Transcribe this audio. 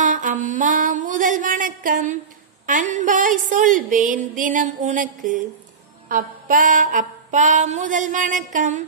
அம்மா முதல் வணக்கம், அன்பாய் சொல்வேன் தினம் உனக்கு. அப்பா அப்பா முதல் வணக்கம்.